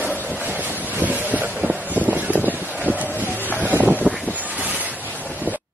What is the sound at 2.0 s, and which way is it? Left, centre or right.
Vehicle, right.